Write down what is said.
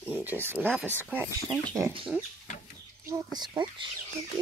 You just love a scratch, don't you? Hmm? You like a scratch?